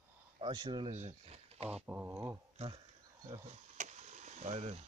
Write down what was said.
Aşırı lezzetli. Abo. Aynen.